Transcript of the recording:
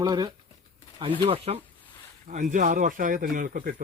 നമ്മളൊരു 5 വർഷം 5-6 വർഷമായ തെങ്ങുകൾക്കൊക്കെ ഇട്ട്.